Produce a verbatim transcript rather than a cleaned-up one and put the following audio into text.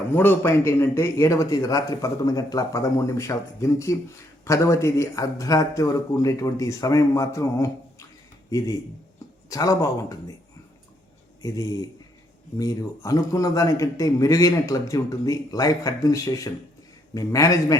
మూడవ పాయింట్ ఏంటంటే ఏడవ తేదీ రాత్రి పదకొండు గంటల పదమూడు నిమిషాల దగ్గర నుంచి పదవ తేదీ అర్ధరాత్రి వరకు ఉండేటువంటి సమయం మాత్రం ఇది చాలా బాగుంటుంది. ఇది మీరు అనుకున్న దానికంటే మెరుగైన లబ్ధి ఉంటుంది. లైఫ్ అడ్మినిస్ట్రేషన్, మీ మేనేజ్మెంట్.